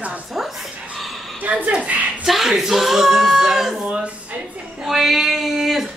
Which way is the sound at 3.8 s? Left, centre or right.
Right.